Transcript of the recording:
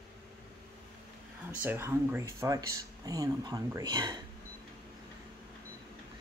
I'm so hungry, folks. Man, I'm hungry.